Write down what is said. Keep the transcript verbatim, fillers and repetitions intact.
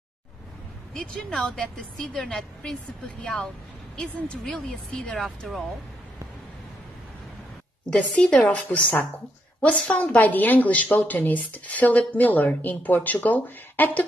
Did you know that the cedar at Príncipe Real isn't really a cedar after all? The cedar of Buçaco was found by the English botanist Philip Miller in Portugal at the